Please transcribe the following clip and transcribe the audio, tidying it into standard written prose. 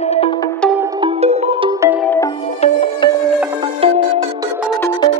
(no speech)